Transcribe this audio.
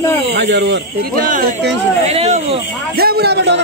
1000 वर. 81. दे बुरा.